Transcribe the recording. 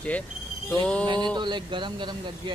तो मैंने तो लाइक गरम गरम गज्जे।